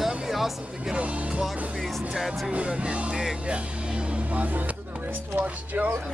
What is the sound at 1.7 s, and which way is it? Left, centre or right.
Speech, centre.